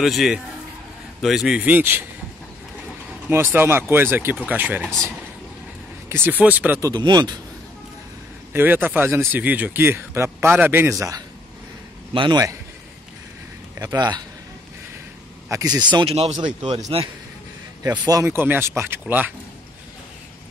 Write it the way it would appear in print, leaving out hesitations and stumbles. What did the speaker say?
De 2020, mostrar uma coisa aqui pro cachoeirense, que se fosse para todo mundo, eu ia estar fazendo esse vídeo aqui para parabenizar, mas não é. É para aquisição de novos eleitores, né? Reforma em comércio particular.